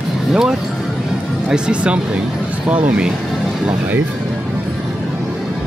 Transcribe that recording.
You know what? I see something. Follow me live.